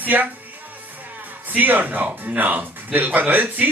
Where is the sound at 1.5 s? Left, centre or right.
Right.